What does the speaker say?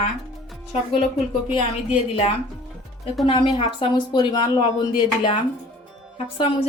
সবগুলো ফুলকপি আমি দিয়ে দিলাম। এখন আমি হাফ চামচ পরিমাণ লবণ দিয়ে দিলাম। হাফ চামচ।